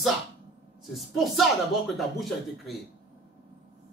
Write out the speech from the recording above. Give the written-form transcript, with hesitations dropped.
Ça. C'est pour ça d'abord que ta bouche a été créée.